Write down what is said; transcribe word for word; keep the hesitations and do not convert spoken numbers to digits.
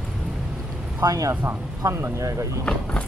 パン屋さん、パンの匂いがいい。